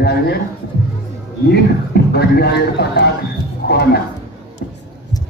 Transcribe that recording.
እግዚአብሔር። ይህ በእግዚአብሔር ፈቃድ ሆነ።